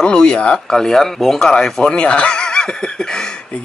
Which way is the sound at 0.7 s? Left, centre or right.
Centre.